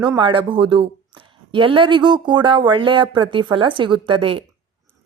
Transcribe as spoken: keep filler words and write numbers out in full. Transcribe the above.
ಮಾಡಬಹುದು. ಎಲ್ಲರಿಗೂ ಕೂಡ ಒಳ್ಳೆಯ ಪ್ರತಿಫಲ ಸಿಗುತ್ತದೆ.